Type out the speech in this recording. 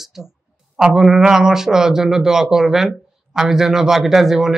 আপনারা আমার জন্য দোয়া করবেন, আমি যেন বাকিটা জীবনে।